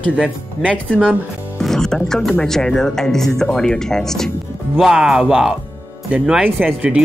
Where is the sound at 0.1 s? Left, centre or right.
Centre.